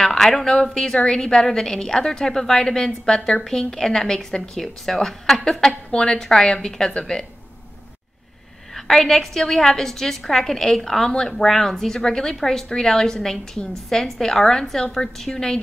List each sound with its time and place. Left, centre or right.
0.0 s a sound: centre
0.6 s a woman's voice: centre
2.9 s a woman's voice: centre
3.3 s a woman's voice: centre
8.7 s a woman's voice: centre